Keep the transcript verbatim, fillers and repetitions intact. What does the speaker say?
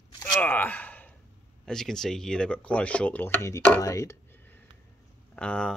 Ah. As you can see here, they've got quite a short little handy blade. Uh,